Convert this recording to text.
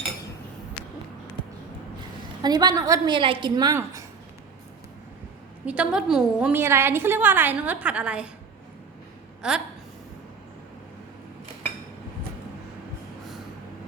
วันนี้บ้านน้องเอิร์ธมีอะไรกินมั่ง มีต้มรสหมู มีอะไร อันนี้เขาเรียกว่าอะไร น้องเอิร์ธผัดอะไร เอิร์ธ